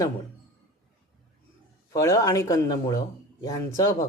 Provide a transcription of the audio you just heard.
कंदमूळ. फळं आणि कंदमुळं ह्यांचं.